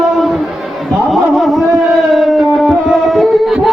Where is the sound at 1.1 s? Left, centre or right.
Centre.